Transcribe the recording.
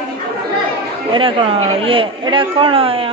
ଏଇଟା କ'ଣ ଇଏ? ଏଇଟା କ'ଣ?